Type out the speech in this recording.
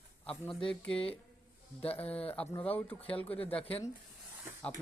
আপনারাও একটু খেয়াল করে দেখেন।